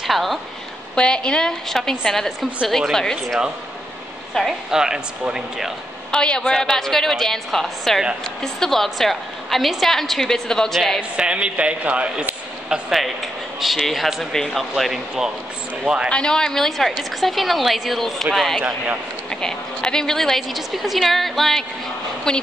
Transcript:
Hotel. We're in a shopping centre that's completely closed. Gear. Sorry? And sporting gear. Oh yeah, we're about to go to a dance class. So this is the vlog. So I missed out on two bits of the vlog today. Sammy Baker is a fake. She hasn't been uploading vlogs. Why? I know, I'm really sorry. Just because I've been a lazy little slag. We're going down here. Okay. I've been really lazy just because, you know, like when you